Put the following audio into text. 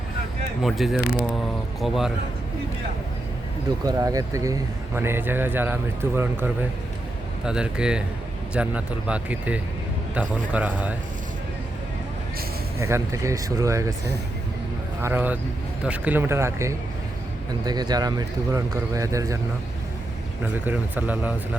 মসজিদের কবর ঢোকার আগে থেকে, মানে এই জায়গায় যারা মৃত্যুবরণ করবে তাদেরকে জান্নাতুল বাকিতে দাফন করা হয়। এখান থেকে শুরু হয়ে গেছে, আরও 10 কিলোমিটার আগে এখান থেকে যারা মৃত্যুবরণ করবে এদের জন্য নবী করিম সাল্লাল্লাহু আলাইহি।